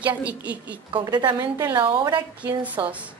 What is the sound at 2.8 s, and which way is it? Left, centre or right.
Speech, centre.